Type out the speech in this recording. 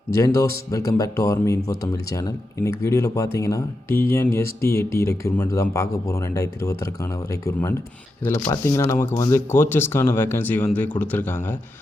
Jain those, welcome back to Army Info Tamil channel. இன்றைக்கி வீடியோவில் பார்த்தீங்கன்னா TNSTAT recruitment தான் பார்க்க போகிறோம். 2026க்கான ரெக்யூர்மெண்ட். இதில் பார்த்தீங்கன்னா நமக்கு வந்து கோச்சஸ்க்கான வேக்கன்சி வந்து கொடுத்துருக்காங்க.